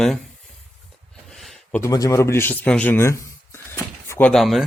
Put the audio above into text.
Bo tu będziemy robili jeszcze sprężyny. Wkładamy.